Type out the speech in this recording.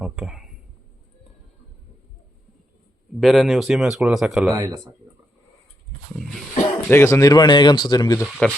Okay, ಬೇರೆ ನೀವು ಸೀಮೆ ಹಸುಗಳೆಲ್ಲ ಸಾಕಲ್ಲ? ಇಲ್ಲ ಸರ್. ಹೇಗೆ ಸರ್ ನಿರ್ವಹಣೆ ಹೇಗೆ ಅನ್ಸುತ್ತೆ ನಿಮಗಿದು?